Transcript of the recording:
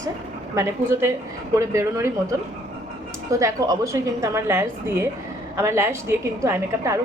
মানে পুজোতে করে বেরোনোরই মতন। তো দেখো, অবশ্যই কিন্তু আমার ল্যাশ দিয়ে কিন্তু আই মেকআপটা আরও।